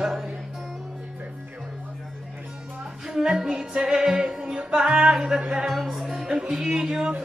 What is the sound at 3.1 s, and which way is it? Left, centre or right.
Speech, centre.